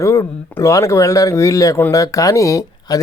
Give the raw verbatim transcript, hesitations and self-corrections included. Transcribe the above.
లోనకి వెళ్ళడానికి వీలు లేకుండా. కానీ అది.